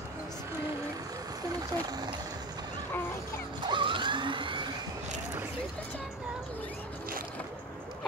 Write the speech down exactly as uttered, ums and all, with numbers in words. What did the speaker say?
It's gonna take. I can't.